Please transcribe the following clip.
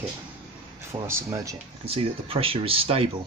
Before I submerge it, you can see that the pressure is stable.